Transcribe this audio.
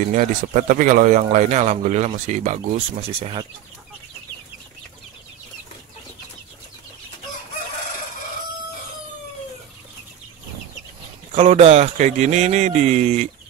Disepet, tapi kalau yang lainnya alhamdulillah masih bagus, masih sehat. Kalau udah kayak gini ini di